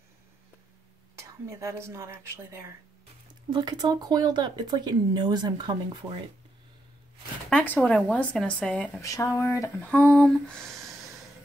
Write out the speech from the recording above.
Tell me that is not actually there. Look, it's all coiled up. It's like it knows I'm coming for it. Back to what I was gonna say. I've showered, I'm home.